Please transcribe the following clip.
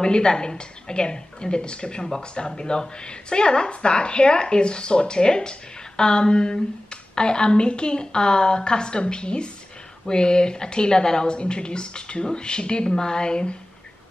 We'll leave that linked again in the description box down below. So yeah, that's that. Hair is sorted. I am making a custom piece with a tailor that I was introduced to. She did my